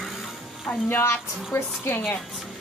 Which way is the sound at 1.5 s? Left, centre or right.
Left.